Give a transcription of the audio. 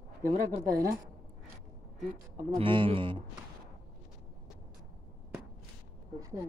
Camera करता है ना तू अपना? नहीं। करता है।